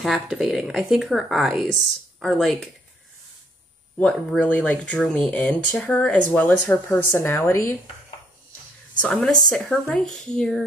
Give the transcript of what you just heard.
Captivating. I think her eyes are like what really like drew me into her, as well as her personality. So I'm gonna sit her right here.